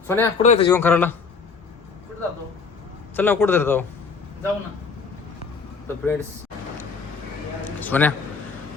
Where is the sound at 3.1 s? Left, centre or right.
Centre.